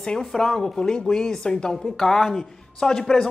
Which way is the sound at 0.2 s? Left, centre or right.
Centre.